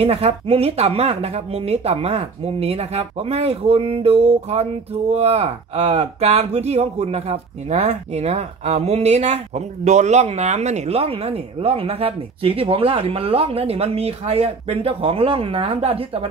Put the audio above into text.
นะครับ มุมนี้ต่ำมากนะครับ มุมนี้ต่ำมาก มุมนี้นะครับ ผมให้คุณดู contour กลางพื้นที่ของคุณนะครับ นี่นะ นี่นะมุมนี้นะ ผมโดนร่องน้ำนะนี่ร่องนะนี่ร่องนะครับนี่สิ่งที่ผมลากนี่มันร่องนะนี่มันมีใครเป็นเจ้าของร่องน้ำด้านทิศตะวัน